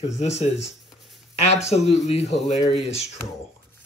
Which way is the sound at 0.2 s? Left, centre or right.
Left.